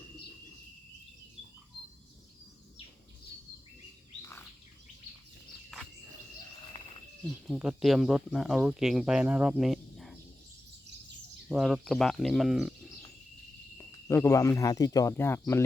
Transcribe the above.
ก็เตรียมรถนะ เอารถเก๋งไปนะรอบนี้ ว่ารถกระบะนี่มัน รถกระบะมันหาที่จอดยากมัน